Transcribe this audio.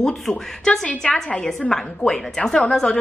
组，就其实加起来也是蛮贵的这样。所以我那时候就。